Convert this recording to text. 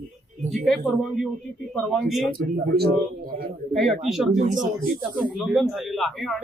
जी काही परवानगी होती ती परवानगी काही अटी शर्तींसह होती, त्याचं उल्लंघन झालेलं आहे आणि.